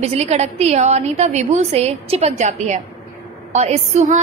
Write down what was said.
बिजली कड़कती है और अनीता विभू से चिपक जाती है और इस सुहाने।